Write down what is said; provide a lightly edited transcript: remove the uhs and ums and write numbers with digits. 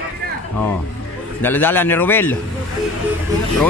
Oh. Dala-dala ni Ruel.